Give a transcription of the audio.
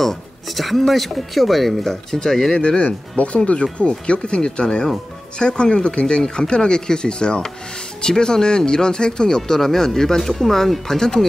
진짜 한 마리씩 꼭 키워봐야 됩니다. 진짜 얘네들은 먹성도 좋고 귀엽게 생겼잖아요. 사육 환경도 굉장히 간편하게 키울 수 있어요. 집에서는 이런 사육통이 없더라면 일반 조그만 반찬통에